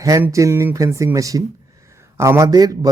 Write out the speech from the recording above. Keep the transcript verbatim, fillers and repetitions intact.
Hand chain link fencing machine. আমাদের।